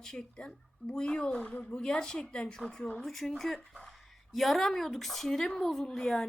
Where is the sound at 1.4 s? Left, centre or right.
Left.